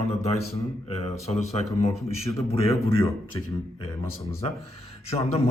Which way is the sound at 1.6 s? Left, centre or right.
Left.